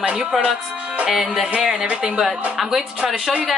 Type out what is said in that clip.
My new products and the hair and everything, but I'm going to try to show you guys.